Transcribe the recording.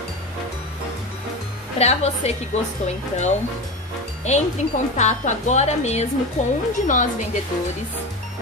Para você que gostou, então, entre em contato agora mesmo com um de nós vendedores.